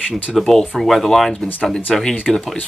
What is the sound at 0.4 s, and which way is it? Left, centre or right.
Speech, centre.